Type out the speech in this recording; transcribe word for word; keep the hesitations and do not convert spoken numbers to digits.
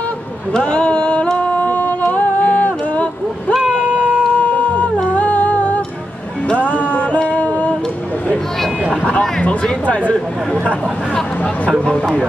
啦啦啦啦啦啦啦。好，重新再一次。唱错地了。